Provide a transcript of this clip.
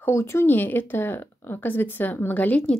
Хаутюния – это, оказывается, многолетняя